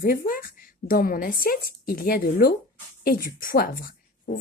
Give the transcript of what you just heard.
Pouvez voir, dans mon assiette, il y a de l'eau et du poivre.